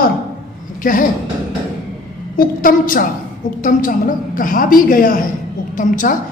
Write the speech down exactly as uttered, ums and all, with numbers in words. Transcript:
क्या है, उक्तम चा, उक्तम चा मतलब कहा भी गया है, उक्तम चा।